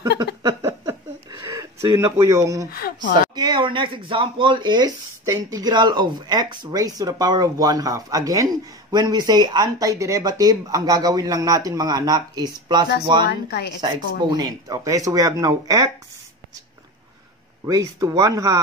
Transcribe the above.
So, yun na po yung... Okay, our next example is the integral of x raised to the power of 1/2. Again, when we say antiderivative, ang gagawin lang natin, mga anak, is plus 1 sa exponent. Okay, so we have now x raised to 1/2.